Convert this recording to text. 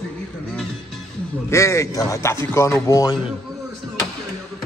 Eita, vai tá ficando bom, hein?